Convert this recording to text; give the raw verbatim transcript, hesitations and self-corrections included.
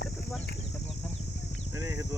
नाही, हे.